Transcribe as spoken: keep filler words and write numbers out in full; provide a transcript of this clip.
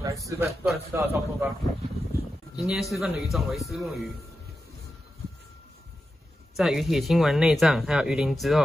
来示范断食刀的操作吧。今天示范的鱼种为虱目鱼。在鱼体清完内脏还有鱼鳞之后。